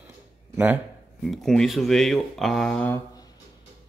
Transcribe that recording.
Né? Com isso veio a